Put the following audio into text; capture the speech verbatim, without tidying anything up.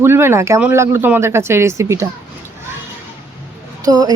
ভুলবে না কেমন লাগলো তোমাদের কাছে এই রেসিপিটা। তো।